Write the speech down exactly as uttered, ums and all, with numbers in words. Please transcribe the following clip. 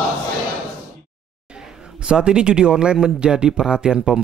Saat ini judi online menjadi perhatian pemerintah.